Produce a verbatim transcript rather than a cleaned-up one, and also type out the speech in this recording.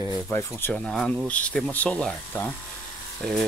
Vai funcionar no sistema solar, tá? É,